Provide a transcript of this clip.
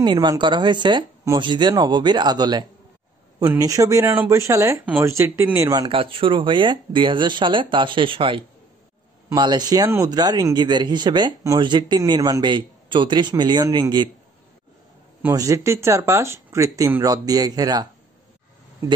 নির্মাণ করা হয়েছে মসজিদে নববীর আদলে। 1992 সালে মসজিদটির নির্মাণ কাজ শুরু হয়ে 2000 সালে তা শেষ হয়। মালয়েশিয়ান মুদ্রা রিঙ্গিতের হিসেবে মসজিদটির নির্মাণ ব্যয় 34 মিলিয়ন রিঙ্গিত। মসজিদটির চারপাশ কৃত্রিম হ্রদ দিয়ে ঘেরা।